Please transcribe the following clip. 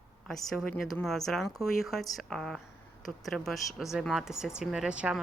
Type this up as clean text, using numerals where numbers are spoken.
А сьогодні думала зранку їхати, а тут треба ж займатися цими речами.